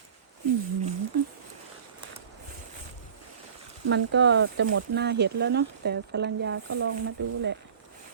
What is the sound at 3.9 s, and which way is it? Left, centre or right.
Speech, right.